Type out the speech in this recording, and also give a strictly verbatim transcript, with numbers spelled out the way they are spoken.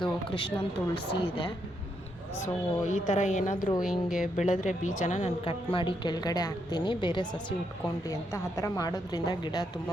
ಕೃಷ್ಣನ ತುಳಸಿ ಇದೆ. ಸೊ ಈ ಥರ ಏನಾದರೂ ಹಿಂಗೆ ಬೆಳೆದ್ರೆ ಬೀಜನ ನಾನು ಕಟ್ ಮಾಡಿ ಕೆಳಗಡೆ ಹಾಕ್ತೀನಿ, ಬೇರೆ ಸಸಿ ಉಟ್ಕೊಂಡು ಅಂತ. ಆ ಥರ ಮಾಡೋದ್ರಿಂದ ಗಿಡ ತುಂಬ.